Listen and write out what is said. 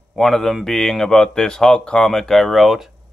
One of them being about this Hulk comic I wrote.